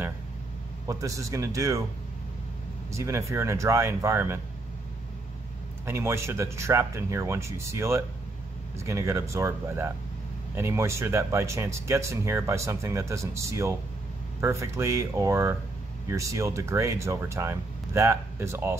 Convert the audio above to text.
There. What this is going to do is, even if you're in a dry environment, any moisture that's trapped in here once you seal it is going to get absorbed by that. Any moisture that by chance gets in here by something that doesn't seal perfectly or your seal degrades over time, that is all.